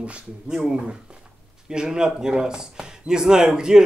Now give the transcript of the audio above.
Что не умер и женат не раз. Не знаю, где.